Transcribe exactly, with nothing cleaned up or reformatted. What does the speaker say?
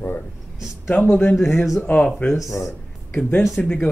Right. Stumbled into his office, Right. convinced him to go.